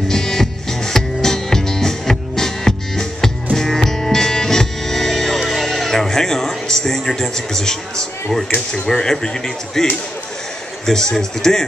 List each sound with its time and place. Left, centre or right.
0.1 s music: centre
8.8 s speech: centre
10.9 s speech: centre